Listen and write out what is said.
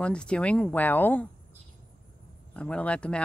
One's doing well. I'm going to let them out.